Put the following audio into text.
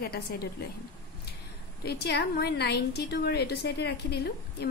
এটা ছাইডত লৈ আহিম। তো এতিয়া মই 90টো বাৰু এইটো ছাইডে ৰাখি দিলোঁ। এই।